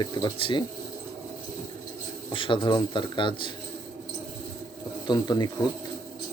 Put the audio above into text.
দেখতে পাচ্ছি অসাধারণ তার কাজ, অত্যন্ত নিখুঁত।